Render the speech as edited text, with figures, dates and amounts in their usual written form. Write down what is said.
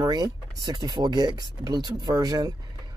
64 gigs, Bluetooth version.